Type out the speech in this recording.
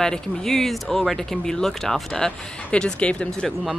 Where they can be used or where they can be looked after. They just gave them to the Uma.